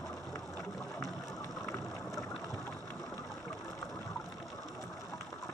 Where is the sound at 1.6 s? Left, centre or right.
Left.